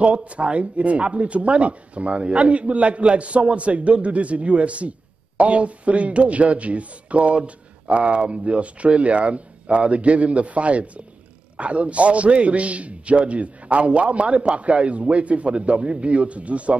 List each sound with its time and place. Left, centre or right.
0.0 s speech: right